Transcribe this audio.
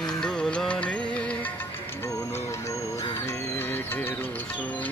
আন্দোলনে মনোমোর মেঘের।